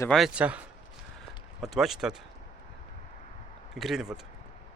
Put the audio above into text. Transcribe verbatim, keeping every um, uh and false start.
Називається, от бачите, от Greenwood.